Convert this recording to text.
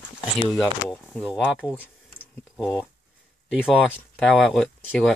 And here we got a little light plug, little defrost, power outlet, cigarette.